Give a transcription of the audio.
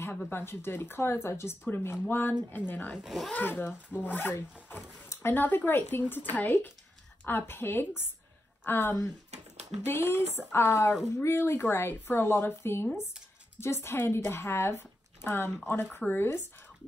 Have a bunch of dirty clothes, I just put them in one and then I walk to the laundry. Another great thing to take are pegs. These are really great for a lot of things, just handy to have on a cruise.